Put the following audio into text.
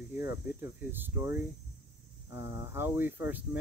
Hear a bit of his story, how we first met.